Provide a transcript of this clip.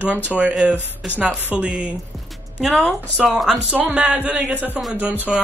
Dorm tour if it's not fully, you know? So I'm so mad I didn't get to film a dorm tour.